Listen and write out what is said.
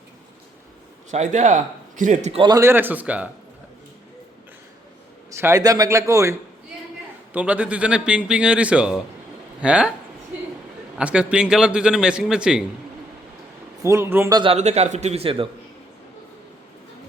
সাইদা, কিরে তুই কলা লিয়ে রাখছিস কা? সাইদা, মেঘলা কই? তোমরা তো দুজনে পিঙ্ক পিঙ্ক হয়ে রইছ। হ্যাঁ, আজকে পিঙ্ক কালার দুজনে ম্যাচিং ম্যাচিং। ফুল রুমটা ঝাড়ু দিয়ে কার্পেটে বিছিয়ে দাও।